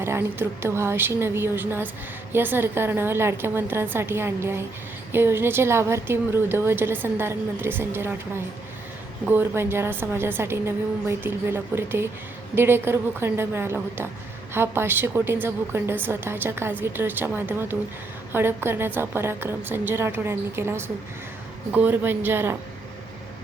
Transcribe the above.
आणि तृप्त व्हा अशी नवी योजनाच या सरकारनं लाडक्या मंत्र्यांसाठी आणली आहे. या योजनेचे लाभार्थी मृद व जलसंधारण मंत्री संजय राठोड आहेत. गोर बंजारा समाजासाठी नवी मुंबईतील बेलापूर येथे 1.5 एकर भूखंड मिळाला होता. हा 500 कोटींचा भूखंड स्वतःच्या खाजगी ट्रस्टच्या माध्यमातून हडप करण्याचा पराक्रम संजय राठोड यांनी केला असून गोर बंजारा.